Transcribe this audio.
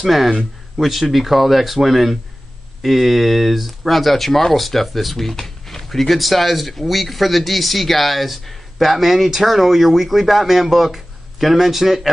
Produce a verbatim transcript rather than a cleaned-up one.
X-Men, which should be called X-Women, is rounds out your Marvel stuff this week. Pretty good sized week for the D C guys. Batman Eternal, your weekly Batman book. Gonna mention it.